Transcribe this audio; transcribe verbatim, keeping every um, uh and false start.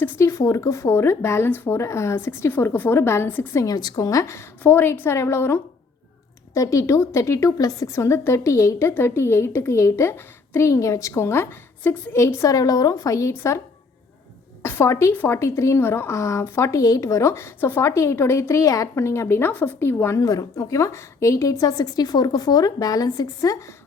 Sixty ஃபோருக்கு four balance four sixty ஃபோருக்கு four balance six இங்கே வச்சுக்கோங்க. Four eight sir எவ்வளோ வரும்? Thirty two. Thirty two plus six வந்து thirty eight. Thirty எயிட்டுக்கு எயிட்டு, த்ரீ இங்கே வச்சுக்கோங்க. Six eight sir எவ்வளோ வரும்? Five eight are forty, forty த்ரீன்னு வரும், ஃபார்ட்டி எயிட் வரும். ஸோ ஃபார்ட்டி எயிட்டோடைய த்ரீ ஆட் பண்ணிங்க அப்படின்னா ஃபிஃப்டி ஒன் வரும், ஓகேவா? Eight eight sir sixty ஃபோருக்கு four, balance six.